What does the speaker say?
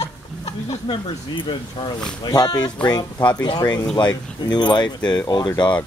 You just remember Ziva and Charlie. Like, Puppies bring like new life to older dogs.